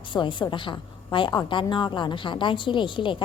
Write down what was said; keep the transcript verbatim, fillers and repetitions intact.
สวยสุดอะค่ะ ไว้ออกด้านนอกเรานะคะ ด้านขี้เหร่ขี้เหร่ก็